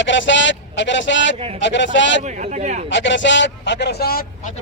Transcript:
1160, 1160, 1160, 1160, 1160.